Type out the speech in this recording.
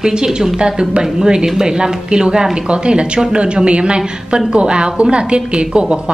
Quý chị chúng ta từ 70 đến 75 kg thì có thể là chốt đơn cho mình hôm nay. Phần cổ áo cũng là thiết kế cổ có khóa.